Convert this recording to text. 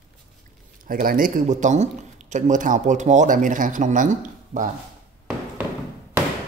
ហើយកន្លែងនេះគឺប៊ូតុងចុចមើលថាមពលថ្មដែលមាននៅខាងក្នុងហ្នឹងបាទ។